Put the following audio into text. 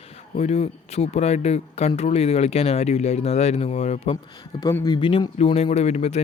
ഒരു സൂപ്പറായിട്ട് കൺട്രോൾ ചെയ്ത് കളിക്കാൻ ആരുമില്ലായിരുന്നു, അതായിരുന്നു കുഴപ്പം. ഇപ്പം വിപിനും ലൂണയും കൂടെ വരുമ്പോഴത്തേന്.